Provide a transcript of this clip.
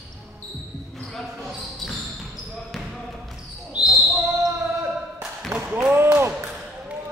Let's go!